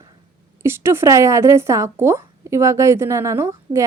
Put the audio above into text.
ಇಷ್ಟು ಫ್ರೈ ಆದರೆ ಸಾಕು. ಇವಾಗ ಇದನ್ನು ನಾನು